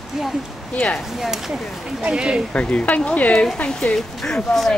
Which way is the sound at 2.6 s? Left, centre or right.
Left.